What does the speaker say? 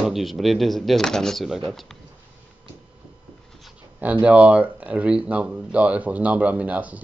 Not usually, but there's a tendency like that. And there are a number of amino acids.